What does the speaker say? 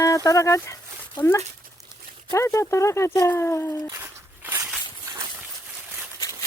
돌아가자. 엄마, 가자, 돌아가자.